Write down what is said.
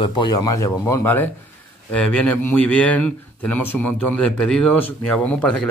De pollo a más de bombón, ¿vale? Viene muy bien, tenemos un montón de pedidos. Mira, Bombón parece que le